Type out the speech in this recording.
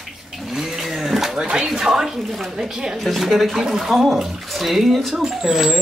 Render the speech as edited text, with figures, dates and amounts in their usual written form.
Yeah. Like Why are you talking to them? They can't. Because you got to keep them calm. See, it's okay.